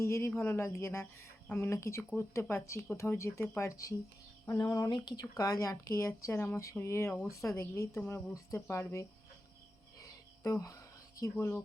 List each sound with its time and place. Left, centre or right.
0.0 s speech: left
0.3 s speech: left
1.5 s speech: left
1.7 s speech: left
5.2 s speech: left
10.0 s a sound: left
11.2 s speech: left